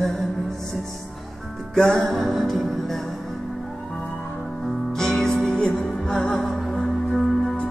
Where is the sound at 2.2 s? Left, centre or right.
Centre.